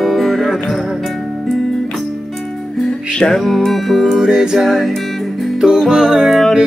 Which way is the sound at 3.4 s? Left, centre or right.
Centre.